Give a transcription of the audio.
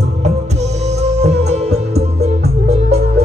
(no speech)